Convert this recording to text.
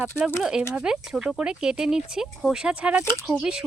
শাপলাগুলো এভাবে ছোট করে কেটে নিচ্ছি। খোসা ছাড়াতে খুবই।